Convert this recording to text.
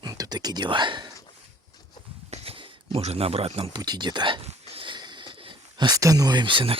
Тут такие дела. Может, на обратном пути где-то остановимся на.